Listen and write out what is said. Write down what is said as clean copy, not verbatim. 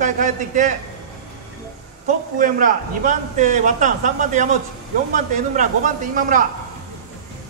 回帰ってきて、トップ上村、2番手綿、3番手山内、4番手 N 村、5番手今村。